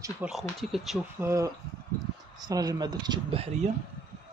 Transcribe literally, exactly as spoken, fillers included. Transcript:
تشوف الخوتي كتشوف السراجم عندك تشوف بحرية.